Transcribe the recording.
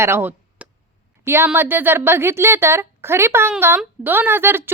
आहोत. यामध्ये जर बघितले तर खरीप हंगाम 2024.